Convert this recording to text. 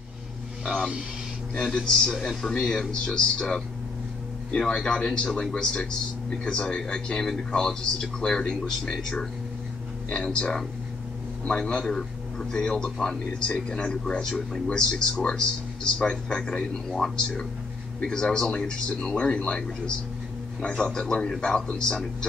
And for me, it was just, I got into linguistics because I came into college as a declared English major, and my mother prevailed upon me to take an undergraduate linguistics course, despite the fact that I didn't want to, because I was only interested in learning languages, and I thought that learning about them sounded